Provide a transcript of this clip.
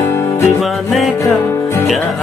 दीवाने का क्या।